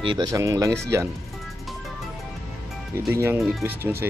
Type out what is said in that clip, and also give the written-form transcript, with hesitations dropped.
Kita siyang langis dyan, pwede niyang i-question sa